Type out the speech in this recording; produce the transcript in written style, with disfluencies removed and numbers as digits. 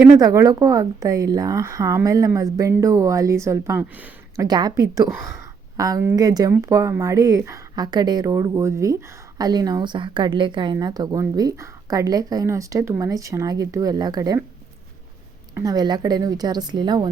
ಏನು ತಗೊಳ್ಳೋಕ್ಕೂ ಆಗ್ತಾಯಿಲ್ಲ. ಆಮೇಲೆ ನಮ್ಮ ಹಸ್ಬೆಂಡು ಅಲ್ಲಿ ಸ್ವಲ್ಪ ಗ್ಯಾಪ್ ಇತ್ತು, ಹಂಗೆ ಜಂಪ್ ಮಾಡಿ ಆ ಕಡೆ ರೋಡ್ಗೆ ಹೋದ್ವಿ. ಅಲ್ಲಿ ನಾವು ಸಹ ಕಡಲೆಕಾಯಿನ ತೊಗೊಂಡ್ವಿ. ಕಡಲೆಕಾಯಿನೂ ಅಷ್ಟೇ ತುಂಬಾ ಚೆನ್ನಾಗಿತ್ತು ಎಲ್ಲ ಕಡೆ. ನಾವೆಲ್ಲ ಕಡೆಯೂ ವಿಚಾರಿಸ್ಲಿಲ್ಲ.